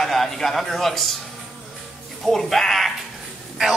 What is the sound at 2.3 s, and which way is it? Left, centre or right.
Speech, centre.